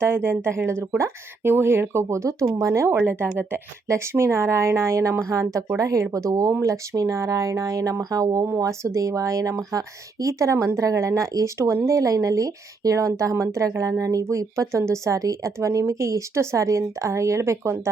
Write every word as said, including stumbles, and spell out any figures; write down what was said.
ಇದೆ ಅಂತ ಹೇಳಿದ್ರು ಕೂಡ ನೀವು ಹೇಳ್ಕೊಬೋದು, ತುಂಬಾ ಒಳ್ಳೆಯದಾಗತ್ತೆ. ಲಕ್ಷ್ಮೀನಾರಾಯಣಾಯ ನಮಃ ಅಂತ ಕೂಡ ಹೇಳ್ಬೋದು. ಓಂ ಲಕ್ಷ್ಮೀನಾರಾಯಣಾಯ ನಮಃ, ಓಂ ವಾಸುದೇವಾಯ ನಮಃ, ಈ ಥರ ಮಂತ್ರಗಳನ್ನು ಎಷ್ಟು ಒಂದೇ ಲೈನಲ್ಲಿ ಹೇಳುವಂತಹ ಮಂತ್ರಗಳನ್ನು ನೀವು ಇಪ್ಪತ್ತೊಂದು ಸಾರಿ ಅಥವಾ ನಿಮಗೆ ಎಷ್ಟು ಸಾರಿ ಅಂತ ಹೇಳಬೇಕು ಅಂತ.